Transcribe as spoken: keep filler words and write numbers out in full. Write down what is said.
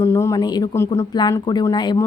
জন্য, মানে এরকম কোনো প্ল্যান করেও না এমন।